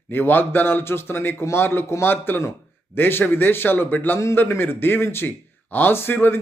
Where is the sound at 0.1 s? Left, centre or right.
Left.